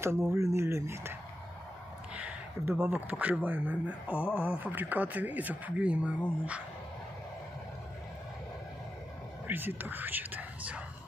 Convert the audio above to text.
Установленные лимиты. И вдобавок покрываемыми фабрикатами и запугиванием моего мужа. Визит так звучит. Все.